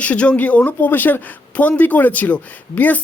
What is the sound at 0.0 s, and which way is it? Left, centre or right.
Speech, centre.